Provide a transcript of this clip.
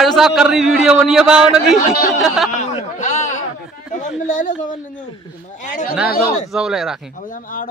साहब कर रही वीडियो बनी है बावन की। ना सब ले रखे।